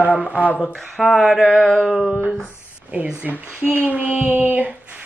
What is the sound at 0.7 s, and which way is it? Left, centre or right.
Speech, centre.